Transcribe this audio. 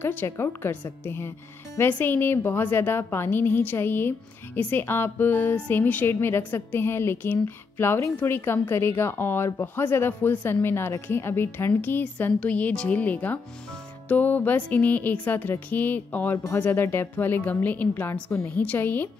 Checkout कर सकते हैं। वैसे इन्हें बहुत ज़्यादा पानी नहीं चाहिए, इसे आप सेमी शेड में रख सकते हैं, लेकिन फ्लावरिंग थोड़ी कम करेगा और बहुत ज़्यादा फुल सन में ना रखें। अभी ठंड की सन तो ये झेल लेगा, तो बस इन्हें एक साथ रखिए और बहुत ज़्यादा डेप्थ वाले गमले इन प्लांट्स को नहीं चाहिए।